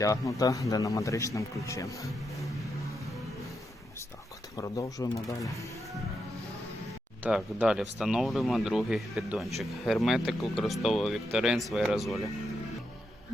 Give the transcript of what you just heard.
Тягнута динамометричним ключем. Ось так от. Продовжуємо далі. Так, далі встановлюємо другий піддончик. Герметик використовую Вікторинс в аерозолі.